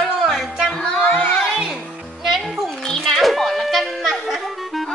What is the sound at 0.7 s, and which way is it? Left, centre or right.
Music, centre.